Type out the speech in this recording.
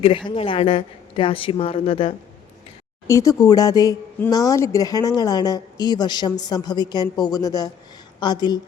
ഗ്രഹങ്ങളാണ് രാശി മാറുന്നത്. ഇതുകൂടാതെ 4 ഗ്രഹണങ്ങളാണ് ഈ വർഷം സംഭവിക്കാൻ പോകുന്നത്. അതിൽ